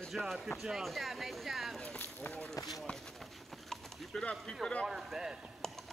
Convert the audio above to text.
Good job, good job. Nice job, nice job. Keep it up, keep it up. Water bed.